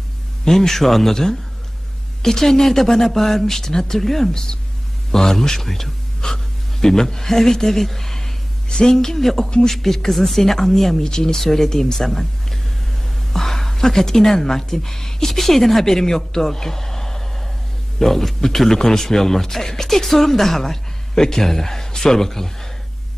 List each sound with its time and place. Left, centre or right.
0.5 s a man's voice: centre
4.3 s a man's voice: left
8.6 s a man's voice: left; by 11.1 s centre
11.1 s speech: left
11.3 s a man's voice: centre